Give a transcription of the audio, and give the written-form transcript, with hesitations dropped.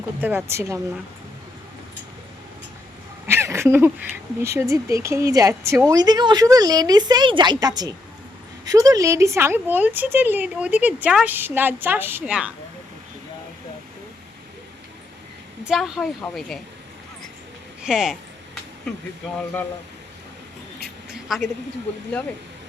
করতে পারছিলাম না। এখনো বিশ্বজিৎ দেখেই যাচ্ছে ওইদিকে, ও শুধু লেডিসেই যাইতাছে, শুধু লেডিসে। আমি বলছি যে ওইদিকে যাস না, যাস না, যা হয় হবে রে। হ্যাঁ, আগে থেকে কিছু বলে দিলে হবে।